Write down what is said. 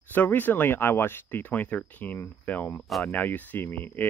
So recently I watched the 2013 film, Now You See Me.